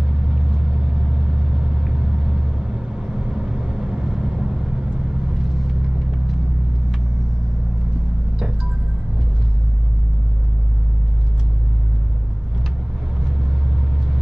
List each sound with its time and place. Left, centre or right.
0.3 s vehicle: centre